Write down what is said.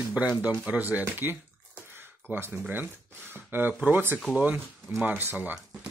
Під брендом Розетки. Класний бренд. Про циклон Марсала.